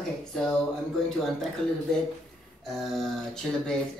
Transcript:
Okay, so I'm going to unpack a little bit, chill a bit,